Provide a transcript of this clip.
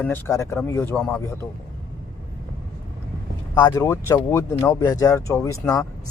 કાર્યક્રમ યોજવામાં આવ્યો હતો. આજ રોજ 14/9/2024ના.